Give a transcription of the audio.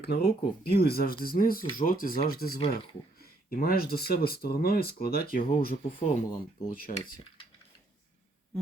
На руку, білий завжди знизу, жовтий завжди зверху. І маєш до себе стороною складати його вже по формулам, виходить.